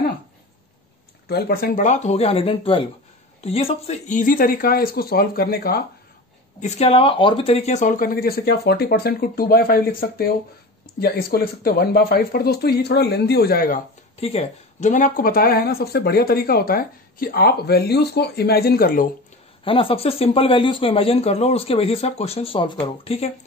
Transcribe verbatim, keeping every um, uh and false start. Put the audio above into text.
ना, twelve percent बढ़ा तो हो गया hundred and twelve. तो ये सबसे इजी तरीका है इसको सॉल्व करने का। इसके अलावा और भी तरीके हैं सॉल्व करने के, जैसे कि आप फोर्टी परसेंट को two by five लिख सकते हो या इसको लिख सकते हो one by five. पर दोस्तों ये थोड़ा लेंदी हो जाएगा, ठीक है। जो मैंने आपको बताया है ना, सबसे बढ़िया तरीका होता है कि आप वैल्यूज को इमेजिन कर लो, है ना, सबसे सिंपल वैल्यूज को इमेजिन कर लो और उसके बेसिस पे आप क्वेश्चन सॉल्व करो, ठीक है।